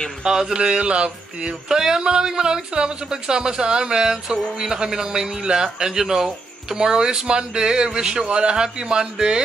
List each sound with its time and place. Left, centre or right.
0.2 s speech: centre
1.7 s speech: centre